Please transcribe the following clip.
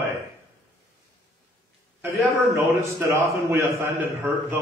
Have you ever noticed that often we offend and hurt those